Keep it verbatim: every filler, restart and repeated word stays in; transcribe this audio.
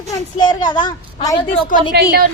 Friends లేరు కదా light తీసుకోనికి.